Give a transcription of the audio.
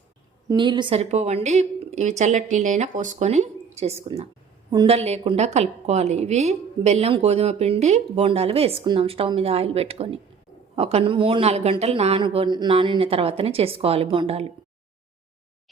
నీళ్లు సరిపోవండి, ఇవి చల్లటి నీళ్ళైనా పోసుకొని చేసుకుందాం. ఉండలు లేకుండా కలుపుకోవాలి. ఇవి బెల్లం గోధుమ పిండి బోండాలు వేసుకుందాం. స్టవ్ మీద ఆయిల్ పెట్టుకొని ఒక 3-4 గంటలు నానిన తర్వాతనే చేసుకోవాలి బోండాలు.